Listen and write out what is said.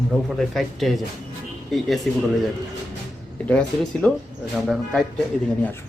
আমরা উপরে কাইটে যে এই এসি বোর্ড যায়, এটা এসি ছিল, আমরা এখন কাইটটা এদিকে নিয়ে আসবো।